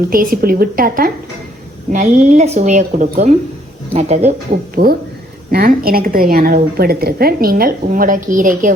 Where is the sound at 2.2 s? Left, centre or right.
Right.